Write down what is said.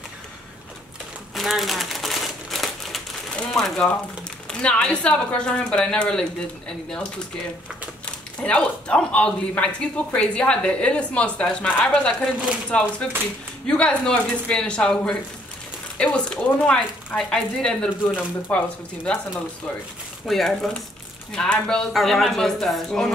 Nah. Oh my god. Nah, I used to have a crush on him, but I never like did anything. I was too scared. And I was dumb ugly. My teeth were crazy. I had the illest mustache. My eyebrows, I couldn't do them until I was 15. You guys know if you're Spanish how it works. It was, oh no, I did end up doing them before I was 15, but that's another story. Well, your eyebrows? My eyebrows and my mustache. Oh no.